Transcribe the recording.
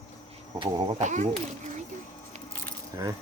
โอ้โหก็ตัดทิ้ง ฮะ